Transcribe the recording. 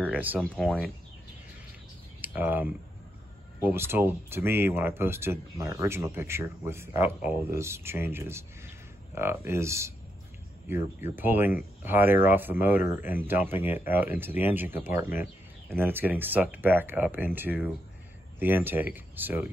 At some point. What was told to me when I posted my original picture without all of those changes is you're pulling hot air off the motor and dumping it out into the engine compartment, and then it's getting sucked back up into the intake. So